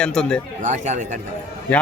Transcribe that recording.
ఎంత ఉంది? లాస్ట్ 50 కడతా.